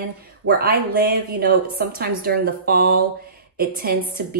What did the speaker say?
Where I live, you know, sometimes during the fall, it tends to be